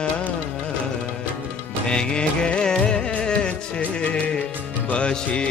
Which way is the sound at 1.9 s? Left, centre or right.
Left.